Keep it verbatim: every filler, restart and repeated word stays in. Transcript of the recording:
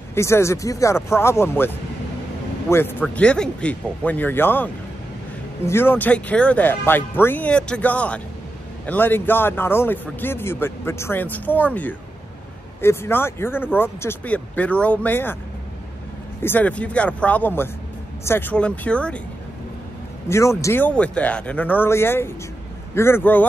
He says, if you've got a problem with, with forgiving people when you're young, you don't take care of that by bringing it to God and letting God not only forgive you, but, but transform you. If you're not, you're gonna grow up and just be a bitter old man. He said, if you've got a problem with sexual impurity, you don't deal with that at an early age, you're gonna grow